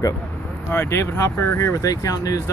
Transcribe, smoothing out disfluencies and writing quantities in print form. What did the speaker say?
Go. All right, David Hopper here with 8countnews.